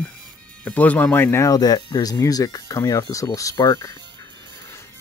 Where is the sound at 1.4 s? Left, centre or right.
Left.